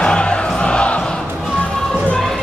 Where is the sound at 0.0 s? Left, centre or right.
Centre.